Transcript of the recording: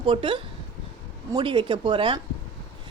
போட்டு மூடி வைக்க போகிறேன்.